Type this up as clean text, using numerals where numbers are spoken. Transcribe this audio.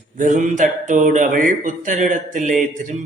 வெறும் தட்டோடு அவள் புத்தரிடத்திலே திரும்பி.